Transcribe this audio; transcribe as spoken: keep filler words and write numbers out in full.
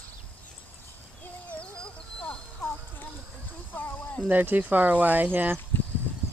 They're too far away, yeah.